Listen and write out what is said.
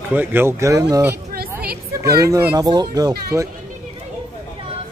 Quick, girl, get in there. Get in there and have a look, girl, quick.